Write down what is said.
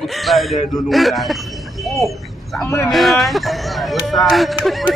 Ti bagay dèyè do nou an la. Oh, sa m renmen an. Wè sa.